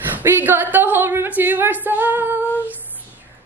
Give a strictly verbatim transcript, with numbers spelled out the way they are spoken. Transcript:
We got the whole room to ourselves.